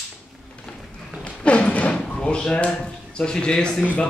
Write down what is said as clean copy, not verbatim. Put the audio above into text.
Boże, co się dzieje z tymi